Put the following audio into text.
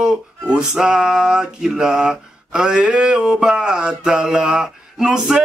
Osakila, Aye Obatala, nou se.